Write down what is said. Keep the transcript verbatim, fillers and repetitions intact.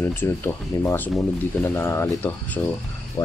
Sunod-sunod to. May mga sumunod dito na nakakalito. So,